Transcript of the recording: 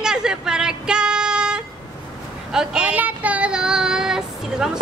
Vénganse para acá. Ok. Hola a todos. Si les vamos